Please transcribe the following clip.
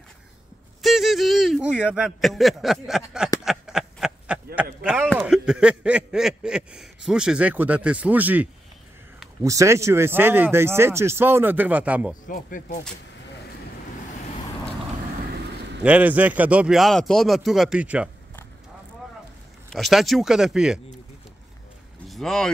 Ti, ti, ti. Ujebem te usta. Dalo. Slušaj, Zeko, da te služi u sreću, veselje i da isečeš sva ona drva tamo. 105 posto. Ne, Zeka dobio alat, odmah tura pića. A šta će Uka da pije? Znao.